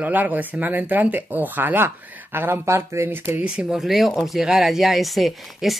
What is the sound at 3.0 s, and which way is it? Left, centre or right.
Speech, right.